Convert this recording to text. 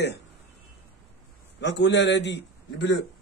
La couleur هادي ال bleu.